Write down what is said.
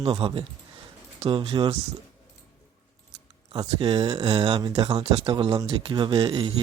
তো ভিউয়ার্স, আজকে আমি দেখানোর চেষ্টা করলাম যে কিভাবে এই।